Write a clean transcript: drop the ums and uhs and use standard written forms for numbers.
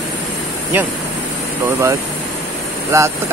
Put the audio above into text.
Nhưng đối với là tất cả.